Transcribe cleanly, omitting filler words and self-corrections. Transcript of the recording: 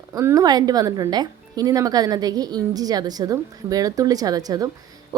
ഒന്ന് വഴണ്ടി വന്നിട്ടുണ്ടേ. ഇനി നമുക്കതിനകത്തേക്ക് ഇഞ്ചി ചതച്ചതും വെളുത്തുള്ളി ചതച്ചതും.